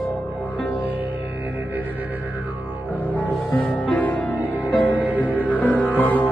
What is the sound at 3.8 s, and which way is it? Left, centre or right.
Music, left.